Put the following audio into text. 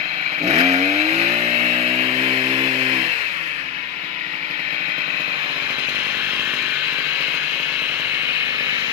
(no speech)